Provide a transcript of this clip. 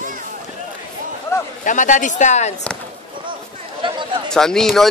Siamo da distanza. Sannino.